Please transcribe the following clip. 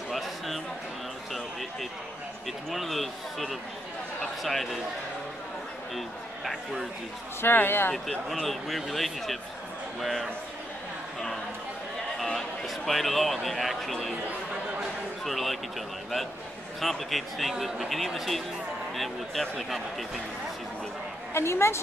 Trusts him, you know. So it's one of those sort of upside is backwards is Sure, yeah. It's one of those weird relationships where, despite it all, they actually sort of like each other. That complicates things at the beginning of the season, and it will definitely complicate things as the season goes on. And you mentioned.